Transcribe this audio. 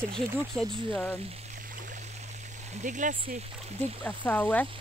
C'est le jet d'eau qui a dû déglacer. Enfin ouais.